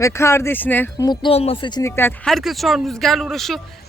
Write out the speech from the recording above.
Ve kardeşine mutlu olması için ikna et. Herkes şu an rüzgarla uğraşıyor.